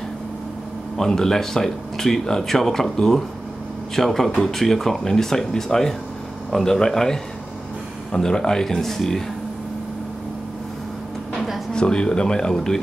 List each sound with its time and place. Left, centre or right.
0.9 s speech: centre
11.7 s speech: centre